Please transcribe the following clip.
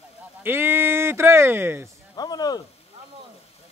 Y 3. ¡Vámonos!